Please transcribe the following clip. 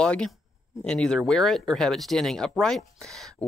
And either wear it or have it standing upright.